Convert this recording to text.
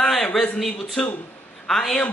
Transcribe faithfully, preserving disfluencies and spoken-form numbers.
Buying Resident Evil two. I am.